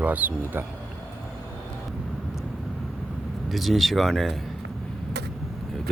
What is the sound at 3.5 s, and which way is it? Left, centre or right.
Speech, centre.